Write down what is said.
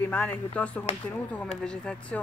Rimane piuttosto contenuto come vegetazione.